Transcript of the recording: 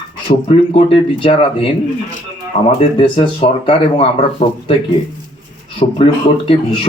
Supreme কোর্টে বিচারাধীন আমাদের দেশের সরকার এবং আমরা প্রত্যেকে সুপ্রিম কোর্টকে ভীষণ।